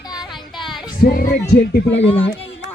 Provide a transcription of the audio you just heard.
सुरेख झेल टिपला गेलाय.